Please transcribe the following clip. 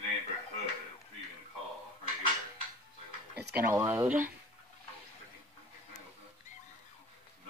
Neighborhood. Who you gonna call? Right here. It's gonna load.